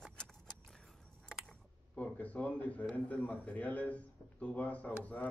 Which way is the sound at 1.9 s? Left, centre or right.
Left.